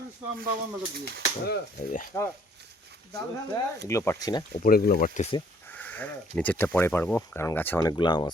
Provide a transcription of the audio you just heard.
এই যে। এগুলো পারছি না, উপরেগুলো পারতেছি, নিচেরটা পরে পারবো, কারণ গাছে অনেকগুলো আম আছে।